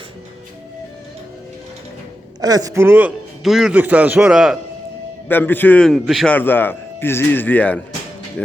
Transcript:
Evet, bunu duyurduktan sonra ben bütün dışarıda bizi izleyen,